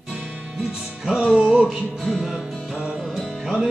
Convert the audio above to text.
いつか大きくなったら金。